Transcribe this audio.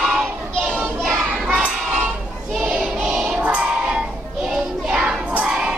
金针花，啥物花？金针花。